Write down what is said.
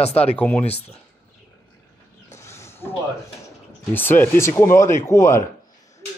Stari komunista. Kuvar. I sve, ti si, kume, ovde i kuvar.